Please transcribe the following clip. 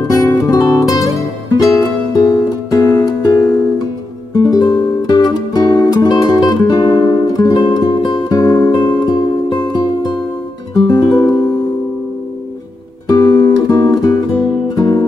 (no speech)